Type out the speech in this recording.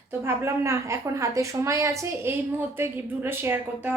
তো ভাবলাম না, এখন হাতে সময় আছে, এই মুহূর্তে গিফটগুলো শেয়ার করতে হবে।